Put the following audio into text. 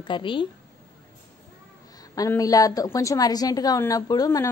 Curry. మనం ఇలా కొంచెం అర్జెంటుగా ఉన్నప్పుడు మనం.